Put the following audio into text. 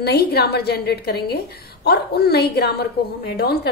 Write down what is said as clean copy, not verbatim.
नई grammar generate करेंगे और उन नई ग्रामर को हम एड ऑन कर।